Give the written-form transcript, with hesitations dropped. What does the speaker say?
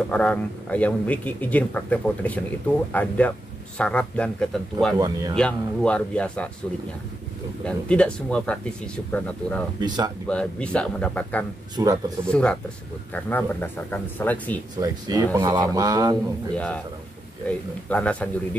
Orang yang memiliki izin praktek tradisional itu ada syarat dan ketentuan yang luar biasa sulitnya. Dan tidak semua praktisi supranatural bisa mendapatkan surat tersebut karena berdasarkan seleksi, pengalaman, hukum, ya, landasan yuridis.